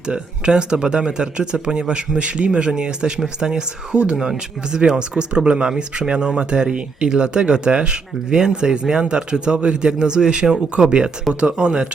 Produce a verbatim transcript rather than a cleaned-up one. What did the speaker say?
Często badamy tarczycę, ponieważ myślimy, że nie jesteśmy w stanie schudnąć w związku z problemami z przemianą materii. I dlatego też więcej zmian tarczycowych diagnozuje się u kobiet, bo to one.